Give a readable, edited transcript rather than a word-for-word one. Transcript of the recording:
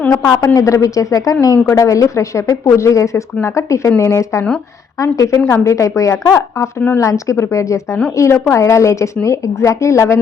ఇంకా పాపని నిద్రపిచ్చేసాక నేను కూడా వెళ్ళి ఫ్రెష్ అయిపోయి పూజ చేసేసుకున్నాక టిఫిన్ తినేస్తాను. And tiffin complete అయిపోయాక ఆఫ్టర్నూన్ లంచ్కి ప్రిపేర్ చేస్తాను. ఈలోపు ఐరా లేచేసింది. ఎగ్జాక్ట్లీ 11.